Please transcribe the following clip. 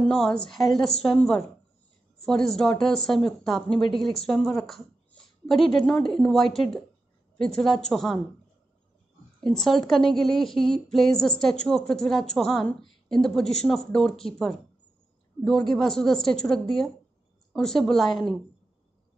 Kannauj held a swayamvar for his daughter Samyukta, अपनी बेटी के लिए एक स्वयंवर रखा, but he did not invited Prithviraj Chauhan. Insult करने के लिए he placed the statue of Prithviraj Chauhan in the position of door keeper. Door के पास उसका स्टैचू रख दिया और उसे बुलाया नहीं।